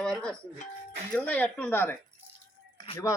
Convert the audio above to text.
వరకు వస్తుంది. ఈ ఇల్లు ఎట్టుండాలి?